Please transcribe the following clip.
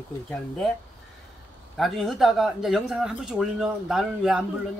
있고 이렇게 하는데 나중에 하다가 이제 영상을 한 번씩 올리면 나는 왜 안 불렀냐.